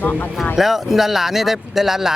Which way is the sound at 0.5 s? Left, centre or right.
Centre.